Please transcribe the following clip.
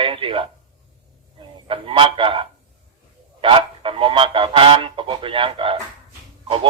จังซี่ล่ะ คันมักกะจัด คันบ่มักกะผ่าน ก็บ่เป็นหยัง ก็ขอบ